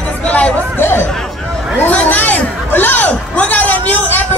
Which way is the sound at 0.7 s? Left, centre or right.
Left.